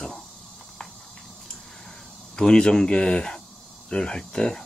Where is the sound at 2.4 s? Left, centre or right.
Centre.